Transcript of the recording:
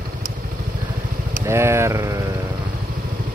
Der.